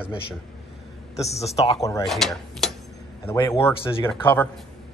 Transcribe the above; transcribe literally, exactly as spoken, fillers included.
Transmission. This is the stock one right here. And the way it works is you got a cover.